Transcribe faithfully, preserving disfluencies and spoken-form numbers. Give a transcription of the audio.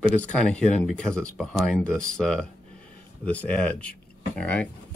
But it's kind of hidden because it's behind this, uh, this edge. All right.